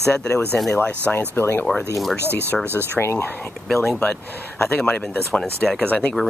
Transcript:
Said that it was in the Life Science building or the Emergency Services Training building, but I think it might have been this one instead, because I think we